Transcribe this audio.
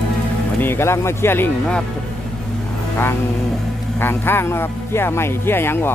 วันนี้กำลังมาเคลียร์ลิงนะครับ ข้างทางนะครับเคลียร์ไม้เคลียร์หยังออก